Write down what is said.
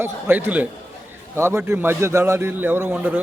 రైతులే. కాబట్టి మధ్య దళారీలు ఎవరు ఉండరు.